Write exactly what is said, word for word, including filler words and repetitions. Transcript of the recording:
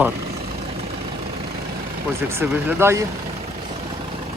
Ось як все виглядає.